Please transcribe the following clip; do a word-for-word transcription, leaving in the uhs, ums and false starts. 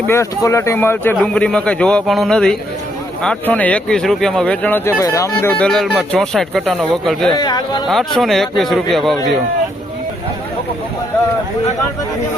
Best quality માલ છે. ડુંગળીમાં કઈ જોવા પણ નથી. આઠસો ને એકવીસ રૂપિયામાં વેચાણ છે ભાઈ. રામદેવ દલાલમાં ચોસઠ કટાનો વકલ છે. આઠસો ને એકવીસ રૂપિયા ભાવ થયો.